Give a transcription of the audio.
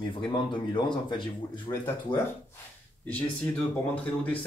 Mais vraiment en 2011, en fait, je voulais être tatoueur. Et j'ai essayé pour m'entraîner au dessin.